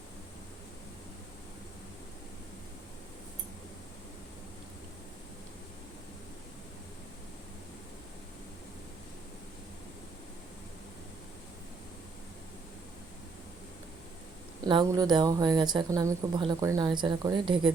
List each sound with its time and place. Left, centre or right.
14.6 s a woman's voice: centre